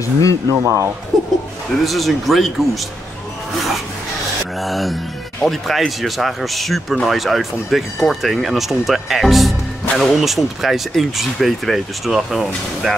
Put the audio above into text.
Is niet normaal. Dit is dus een Grey Goose. Al die prijzen hier zagen er super nice uit van dikke korting. En dan stond er X. En daaronder stond de prijs inclusief BTW. Dus toen dacht ik, oh, ja,